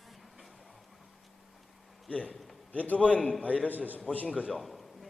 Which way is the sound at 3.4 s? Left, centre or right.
Left.